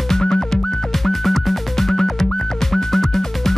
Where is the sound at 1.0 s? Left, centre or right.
Centre.